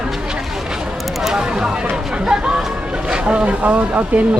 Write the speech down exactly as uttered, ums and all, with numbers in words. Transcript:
เอาเอาเอาเต็นท์มา